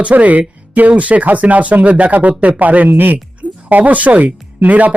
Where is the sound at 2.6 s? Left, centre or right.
Right.